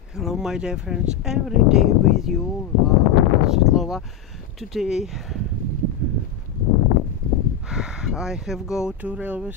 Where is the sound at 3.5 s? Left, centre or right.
Centre.